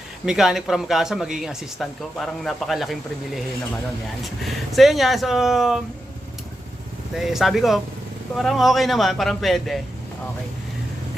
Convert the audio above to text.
Mechanic from Casa, magiging assistant ko. Parang napakalaking pribilehiyo naman nun yan. So yun nga, so eh, sabi ko, parang okay naman, parang pwede. Okay.